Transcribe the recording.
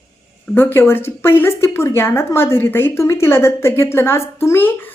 डोक्यावरची पहिलंच ती पोरगी अनाथ माधुरीताई, तुम्ही तिला दत्तक घेतलं ना. आज तुम्ही.